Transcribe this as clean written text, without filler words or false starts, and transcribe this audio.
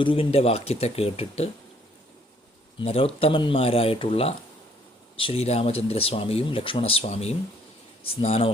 ഗുരുവിന്റെ വാക്യത്തെ കേട്ടിട്ട് നരോത്തമന്മാരായിട്ടുള്ള ശ്രീരാമചന്ദ്രസ്വാമിയും ലക്ഷ്മണസ്വാമിയും സ്നാനമൊക്കെ.